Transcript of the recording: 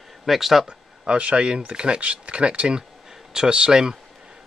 Next up, I'll show you the connecting to a slim.